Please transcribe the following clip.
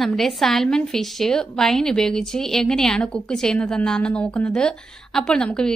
നമ്മുടെ salmon fish wine ഉപയോഗിച്ച് എങ്ങനെയാണ് കുക്ക് ചെയ്യുന്നതെന്നാണ് നോക്കുന്നത്. അപ്പോൾ നമുക്ക്